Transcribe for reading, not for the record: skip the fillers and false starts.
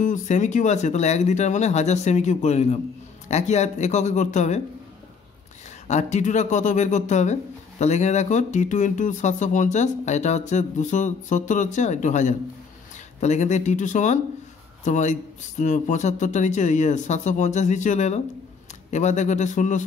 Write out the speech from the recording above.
Semi cube আছে, তাহলে 1 litre মানে 1000 সেমি কিউব করে নিলাম, একই এককে করতে হবে। আর টি টুটা কত বের করতে হবে, তাহলে এখানে দেখো T2 into 750, আর এটা হচ্ছে 270 হচ্ছে, আর একটু 1000। তাহলে এখান থেকে T2 সমান তোমার এই 75টা নিচে, 750 নিচে চলে এলো। এবার দেখো এটা 0।